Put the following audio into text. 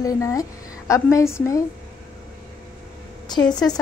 लेना है। अब मैं इसमें 6 से